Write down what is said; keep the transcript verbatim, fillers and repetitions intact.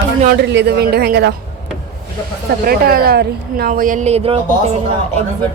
ನೋಡ್ರಿ ಇಲ್ಲಿ ಇದು ವಿಂಡೋ ಹೆಂಗದಾವ, ಸಪ್ರೇಟ್ ಅದಾವ ರೀ. ನಾವು ಎಲ್ಲಿ ಇದ್ರೊಳಗೆ ಕುಂತೇವಿ, ಎಕ್ಸಿಟ್.